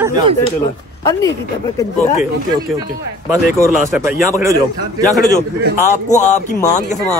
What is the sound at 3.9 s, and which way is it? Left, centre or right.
Speech, centre.